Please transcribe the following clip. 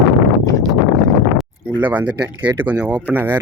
உள்ளே வந்துட்டேன். கேட்டு கொஞ்சம் ஓப்பனாக தான்.